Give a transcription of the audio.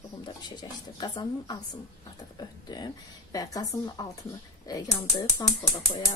Da bişəcəkdir. Qazanın ağzını artıq örtdüm və qazın altını yandırıb bankoda qoyaraq.